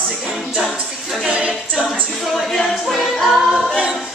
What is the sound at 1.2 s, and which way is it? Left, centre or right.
A capella, right.